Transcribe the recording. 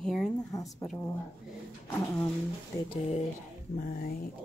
Here in the hospital, they did my